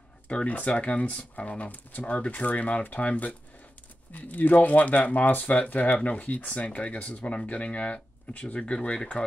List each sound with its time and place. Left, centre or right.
0.3 s speech: left